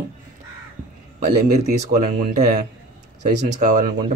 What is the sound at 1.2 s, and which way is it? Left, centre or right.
Speech, right.